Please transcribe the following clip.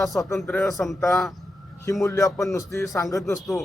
स्वातंत्र्य, समता ही मूल्य आपण नुसती सांगत नसतो.